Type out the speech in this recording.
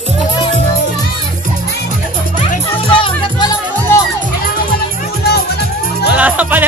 May tulo! Hanggat walang tulo! Kailangan walang tulo! Walang tulo! Wala na pala.